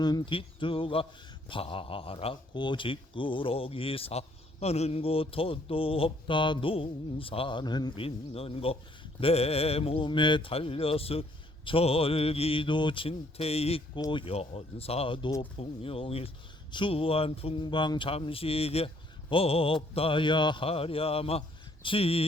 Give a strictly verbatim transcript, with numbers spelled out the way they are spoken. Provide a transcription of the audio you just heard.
뒤뚜가 파랗고 찌끄러기 사는 곳 덧도 없다. 농사는 믿는 것 내 몸에 달렸을 절기도 진태 있고 연사도 풍용이 수한 풍방 잠시제 없다야 하랴마.